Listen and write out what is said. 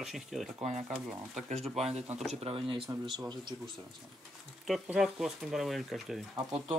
Strašně chtěli. Taková nějaká byla. No. Tak každopádně teď na to připravení nejsme, protože jsou asi tři kusy. Myslím. To je v pořádku, aspoň to nebude mít každý. A potom.